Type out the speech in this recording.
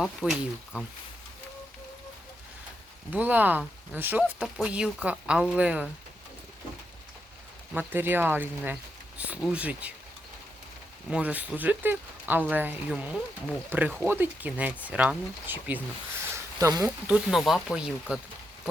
Поїлка. Була жовта поїлка, але матеріальне служить, може служити, але йому приходить кінець рано чи пізно. Тому тут нова поїлка.